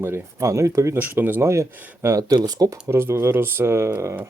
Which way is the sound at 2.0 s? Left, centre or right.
Right.